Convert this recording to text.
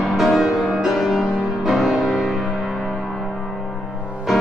(no speech)